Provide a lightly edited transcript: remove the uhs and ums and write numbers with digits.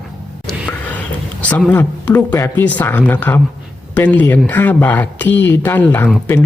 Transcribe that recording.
สำหรับรูปแบบที่ 3 นะครับ เป็นเหรียญ5 บาทที่ด้านหลังเป็น